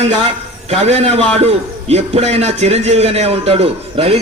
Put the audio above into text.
కవి అనేవాడు ఎప్పుడైనా చిరంజీవిగానే ఉంటాడు. రవి.